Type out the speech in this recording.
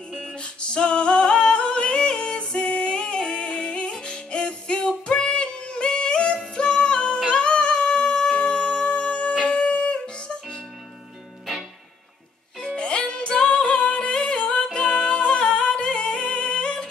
So easy if you bring me flowers and I water your garden.